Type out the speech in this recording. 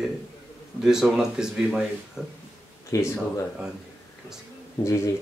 229 B में एक case होगा। हाँ जी, केस। जी जी।